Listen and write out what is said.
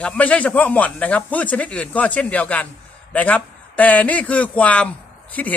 ครับไม่ใช่เฉพาะหม่อนนะครับ พืชชนิดอื่นก็เช่นเดียวกันนะครับ แต่นี่คือความคิดเห็น